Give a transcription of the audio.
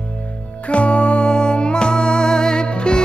Call my